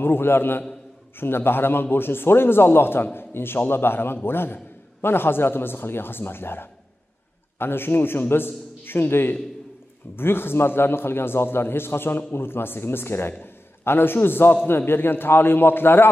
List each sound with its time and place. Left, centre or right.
0.0 s a man's voice: left